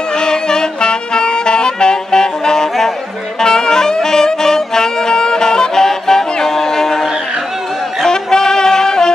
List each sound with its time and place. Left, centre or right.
0.2 s music: left
3.3 s saxophone: left
8.1 s music: centre